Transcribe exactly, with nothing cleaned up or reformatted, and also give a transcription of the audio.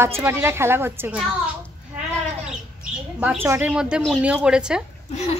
বাচ্চা পাটিরা খেলা করছে ওখানে। বাচ্চা পাটির মধ্যে মুন্নিও পড়েছে।